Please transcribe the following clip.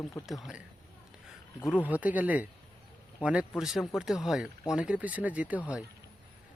করতে হয়। গুরু হতে গেলে অনেক পরিশ্রম করতে হয়, অনেকের পিছনে যেতে হয়।